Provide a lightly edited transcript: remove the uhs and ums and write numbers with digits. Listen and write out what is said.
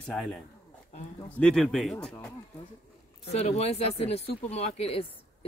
Island. Little bit. So the ones that's in the supermarket is